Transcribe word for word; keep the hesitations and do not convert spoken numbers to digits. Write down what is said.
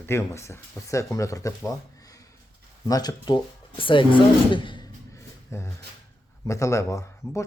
Дивимося, оце акумулятор тепла. Начебто все як завжди. Е, Металева бочка.